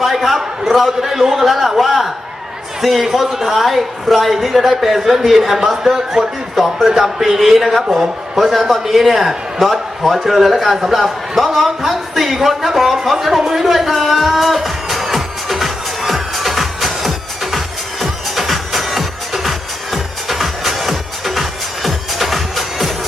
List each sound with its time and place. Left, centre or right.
0.0 s a sound: centre
0.7 s a man's voice: centre
7.7 s a man's voice: centre
13.7 s music: centre